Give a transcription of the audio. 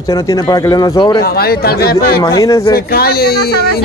Usted no tiene para que le den los sobres. Cabal, tal vez, pues, imagínense. Se calle y